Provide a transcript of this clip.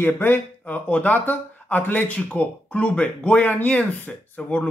B odată, Atletico Clube Goianiense se vor